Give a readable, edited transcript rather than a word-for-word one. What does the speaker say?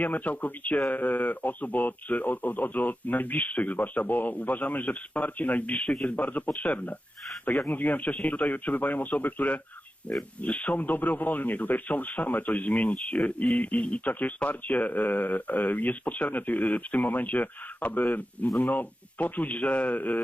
Całkowicie osób od najbliższych zwłaszcza, bo uważamy, że wsparcie najbliższych jest bardzo potrzebne. Tak jak mówiłem wcześniej, tutaj przebywają osoby, które są dobrowolnie, tutaj chcą same coś zmienić i takie wsparcie jest potrzebne w tym momencie, aby no, poczuć, że